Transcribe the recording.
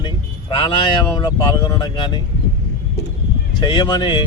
ప్రాణాయామంలో పాల్గొనడం కానీ చేయమని.